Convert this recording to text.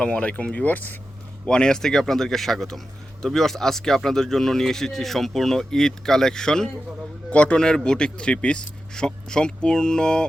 আসসালামু আলাইকুম viewers, one years থেকে আপনাদেরকে স্বাগতম। তো ভিউয়ার্স, আজকে আপনাদের জন্য নিয়ে এসেছি সম্পূর্ণ ঈদ কালেকশন, কটনের boutique three piece, সম্পূর্ণ।